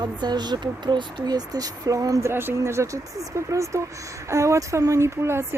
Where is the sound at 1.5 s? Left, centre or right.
Right.